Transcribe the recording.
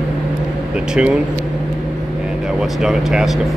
The tune and what's done at Tasca